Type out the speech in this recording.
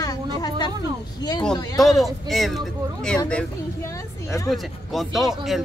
Deja estar fingiendo. Con todo el escuchen, con todo el